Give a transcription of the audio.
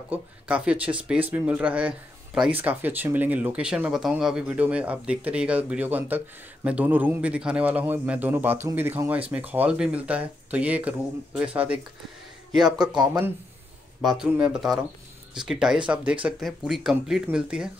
आपको काफ़ी अच्छे स्पेस भी मिल रहा है, प्राइस काफ़ी अच्छे मिलेंगे। लोकेशन मैं बताऊंगा अभी वीडियो में, आप देखते रहिएगा वीडियो को अंत तक। मैं दोनों रूम भी दिखाने वाला हूँ, मैं दोनों बाथरूम भी दिखाऊंगा। इसमें एक हॉल भी मिलता है। तो ये एक रूम के साथ एक ये आपका कॉमन बाथरूम मैं बता रहा हूँ, जिसकी टाइल्स आप देख सकते हैं पूरी कंप्लीट मिलती है।